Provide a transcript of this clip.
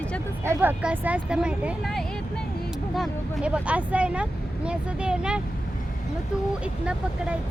हे बघ कसं असतं माहिती आहे? नाही येत नाही. थांब, हे बघ, असं आहे ना, मी असं देणार, मग तू इथनं पकडायचं.